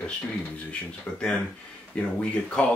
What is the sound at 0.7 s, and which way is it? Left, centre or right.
Speech, centre.